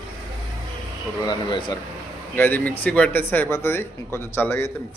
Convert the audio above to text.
పురుగులన్నీ పోయేసరికి ఇంకా ఇది మిక్సీకి పట్టేస్తే అయిపోతుంది. ఇంకొంచెం చల్లగా అయితే మిక్సీ.